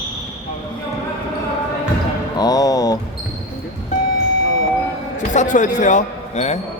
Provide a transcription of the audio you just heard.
14초 해주세요. 네.